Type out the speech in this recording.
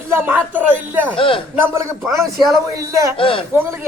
இல்ல, மாத்திரை இல்ல, நம்மளுக்கு பணம் செலவு இல்ல, உங்களுக்கு.